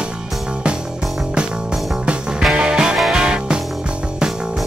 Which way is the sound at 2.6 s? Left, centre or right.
Centre.